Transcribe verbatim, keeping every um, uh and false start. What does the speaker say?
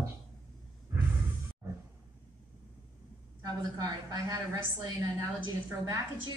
Top of the card. If I had a wrestling analogy to throw back at you,